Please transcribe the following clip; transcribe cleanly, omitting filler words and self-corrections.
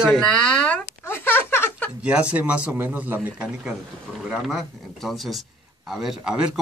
Ya sé más o menos la mecánica de tu programa, entonces, a ver.